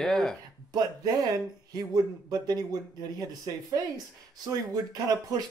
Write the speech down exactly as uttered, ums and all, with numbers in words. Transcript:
Yeah. But then he wouldn't. But then he wouldn't. He had to save face, so he would kind of push.